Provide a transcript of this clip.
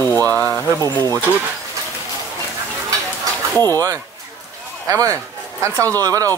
Hơi mù mù một chút. Ủa em ơi, ăn xong rồi bắt đầu.